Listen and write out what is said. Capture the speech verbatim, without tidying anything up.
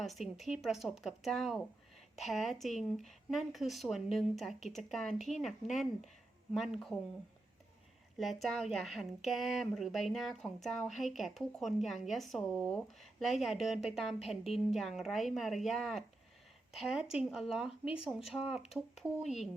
สิ่งที่ประสบกับเจ้า แท้จริงนั่นคือส่วนหนึ่งจากกิจการที่หนักแน่นมั่นคง และเจ้าอย่าหันแก้มหรือใบหน้าของเจ้าให้แก่ผู้คนอย่างยโส และอย่าเดินไปตามแผ่นดินอย่างไร้มารยาท แท้จริงอัลลอฮ์มิทรงชอบทุกผู้หยิ่ง